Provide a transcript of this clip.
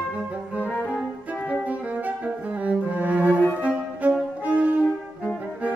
(no speech)